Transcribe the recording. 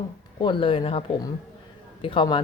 ทุกคนเลยนะครับผม ที่เข้ามา